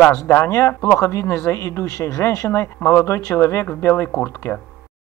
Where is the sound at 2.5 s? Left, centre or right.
Left.